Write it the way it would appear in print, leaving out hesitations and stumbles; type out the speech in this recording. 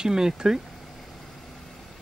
Metri.